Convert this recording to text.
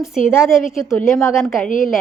സീതാദേവിക്ക് തുല്യമാകാൻ കഴിയില്ല.